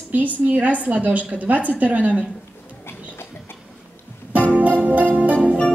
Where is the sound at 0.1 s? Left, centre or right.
Right.